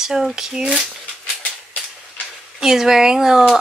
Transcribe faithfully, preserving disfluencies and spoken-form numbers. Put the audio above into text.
So cute. He's wearing little